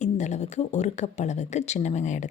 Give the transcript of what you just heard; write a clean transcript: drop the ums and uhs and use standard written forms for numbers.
இந்த அளவுக்கு ஒரு கப் அளவுக்கு சின்ன வெங்காயம் எடுத்து.